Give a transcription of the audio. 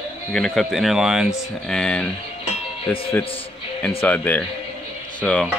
I'm gonna cut the inner lines and this fits inside there. So.